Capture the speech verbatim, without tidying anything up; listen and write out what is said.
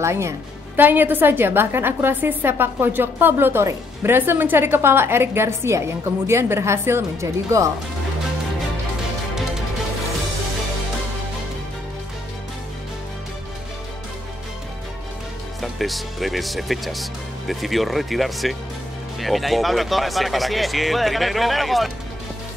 Tak hanya itu saja, bahkan akurasi sepak pojok Pablo Torre berhasil mencari kepala Eric Garcia yang kemudian berhasil menjadi gol. Instantes breves fechas decidió retirarse. Mira, mira ahí Pablo Ojo, buen pase Torre para Kessié, para Kessié, el primero. Ahí está.